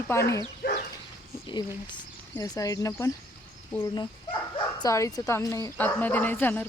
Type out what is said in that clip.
पाणी आहे. हे बघा, या साईडनं पण पूर्ण चाळीचं ताण नाही, आतमध्ये नाही जाणार.